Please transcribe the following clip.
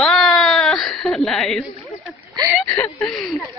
Wow! Nice.